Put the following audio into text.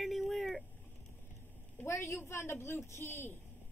Anywhere. Where you found the blue key?